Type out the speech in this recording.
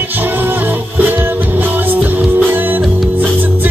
Never gonna stop.